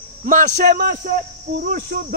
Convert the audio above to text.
মাসে মাসে পুরুষ।